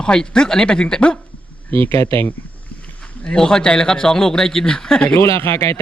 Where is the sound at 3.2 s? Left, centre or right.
Centre.